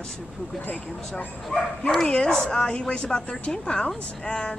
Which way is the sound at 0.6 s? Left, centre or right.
Left.